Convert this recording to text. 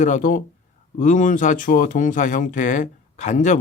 더라도 의문사 주어 동사 형태의 간접.